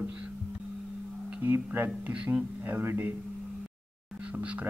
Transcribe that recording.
Keep practicing every day. Subscribe.